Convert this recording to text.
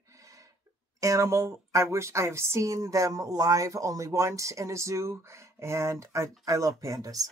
animal. I wish I have seen them live only once in a zoo, and I love pandas.